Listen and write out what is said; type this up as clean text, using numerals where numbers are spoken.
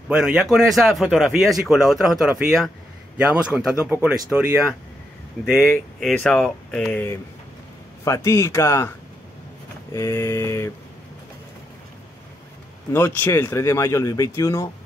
Bueno, ya con esas fotografías y con la otra fotografía, ya vamos contando un poco la historia de esa fatídica noche del 3 de mayo del 2021.